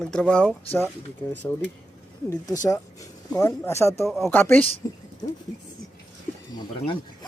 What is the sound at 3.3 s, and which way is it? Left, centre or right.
Speech, centre.